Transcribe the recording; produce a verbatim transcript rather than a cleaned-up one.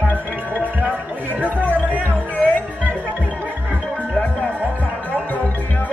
ตีคุณครับ องค์หญิงสู้ๆนะเนี่ยองค์หญิง และก็ขอฝากน้องโนเกีย